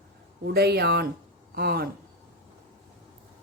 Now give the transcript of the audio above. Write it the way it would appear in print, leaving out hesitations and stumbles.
உடையான் ஆண்.